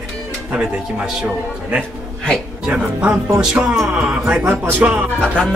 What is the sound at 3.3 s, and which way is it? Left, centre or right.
Music, centre.